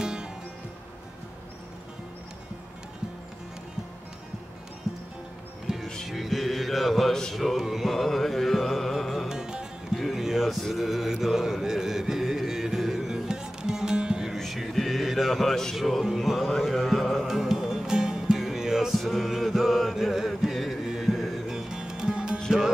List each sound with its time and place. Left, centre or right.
0.0 s music: centre
4.9 s music: centre
6.0 s music: centre
9.3 s music: centre
10.1 s a sound: centre
10.7 s mantra: centre
14.7 s music: centre
15.4 s speech: centre
15.7 s music: centre
16.4 s mantra: centre
17.3 s music: centre
18.9 s chant: centre
21.5 s music: centre